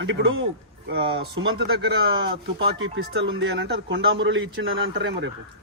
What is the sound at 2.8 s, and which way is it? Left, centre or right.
Speech, right.